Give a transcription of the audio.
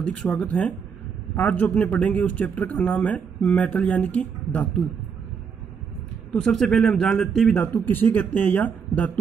हार्दिक स्वागत है। आज जो अपने पढ़ेंगे उस चैप्टर का नाम है मेटल यानी कि धातु। तो सबसे पहले हम जान लेते हैं भी धातु किसे कहते हैं या धातु।